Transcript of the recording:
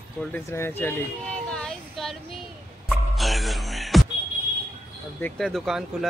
Cold drinks लेने चली। गर्मी। अब देखते हैं दुकान खुला।